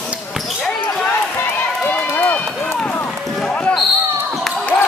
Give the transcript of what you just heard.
There you go.